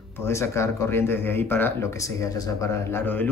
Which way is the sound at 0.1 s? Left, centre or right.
Centre.